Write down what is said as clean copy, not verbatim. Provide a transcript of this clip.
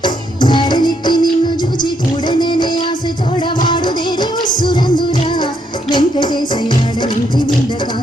మేడలెక్కి నిన్ను చూచి కూడనేనే ఆశ తోడవాడు దేరి ఉస్సురందురా వెంకటేశయాడనుంటి వింద.